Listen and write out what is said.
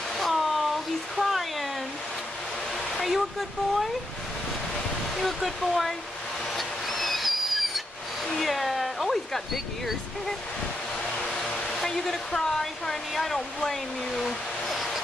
Oh, he's crying. Are you a good boy? You a good boy? Yeah. Oh, he's got big ears. Are you gonna cry, honey? I don't blame you.